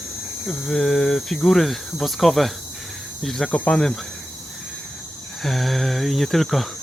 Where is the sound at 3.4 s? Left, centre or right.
Left.